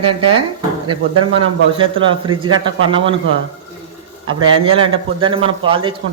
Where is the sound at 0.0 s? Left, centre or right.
Centre.